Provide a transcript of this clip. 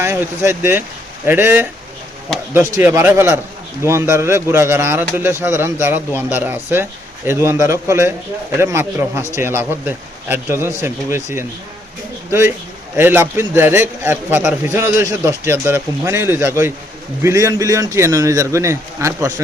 আঁই হইতে চাইদ্দে, এডে 10 টিয়া বাড়াই ফেলার দোয়ানদাররে গুরাগারা, আঁরার ডইল্যা সাধারণ যারা দোয়ানদার আছে, এই দোয়ানদার অক্কলে এডে মাত্র 5 টিয়া লাভ অদ্দে, এক ডজন শ্যাম্পু বেচি এনে। তই এই লাভফিন ডাইরেক্ট এক ফাতার ফিছনে যদি সে 10 টিয়ার দরে কোম্পানি লই যাগই, বিলিয়ন বিলিয়ন টিয়া লই যারগই নে, আঁর প্রশ্ন।